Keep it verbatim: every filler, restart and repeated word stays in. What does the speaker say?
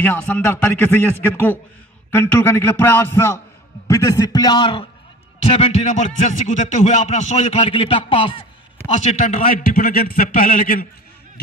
यहाँ शानदार तरीके से इस गेंद को कंट्रोल करने के लिए प्रयास, विदेशी player seventy number Jersey को देते हुए अपना सहयोगी खिलाड़ी के लिए back pass, assistant right defender गेंद से पहले, लेकिन।